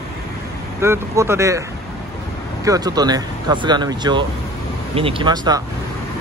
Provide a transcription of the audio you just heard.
ということで、今日はちょっとね、春日の道を見に来ました。